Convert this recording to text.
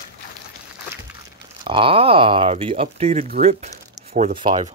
Ah, the updated grip for the 500.